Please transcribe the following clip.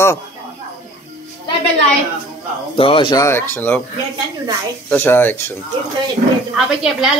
ได้เป็นไร Da ist auch Action, schau. เมียฉันอยู่ไหน Das ist auch Action. เอาไปเก็บแล้ว。